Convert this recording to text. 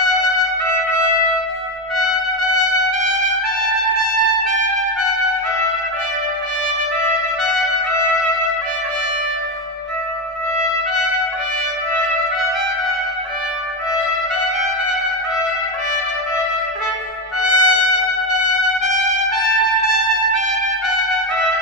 (no speech)